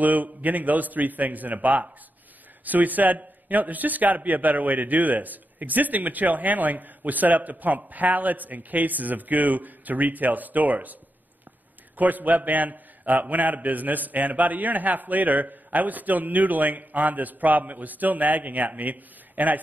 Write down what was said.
Glue, getting those three things in a box. So we said, you know, there's just got to be a better way to do this. Existing material handling was set up to pump pallets and cases of goo to retail stores. Of course, Webband went out of business, and about a year and a half later, I was still noodling on this problem. It was still nagging at me, and I